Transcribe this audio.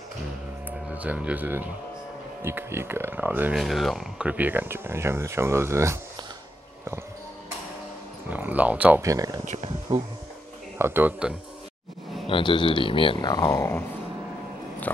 这真的就是一个一个，然后这边就是这种 creepy 的感觉，全部都是那种老照片的感觉。哦，好多灯。那这是里面，然后。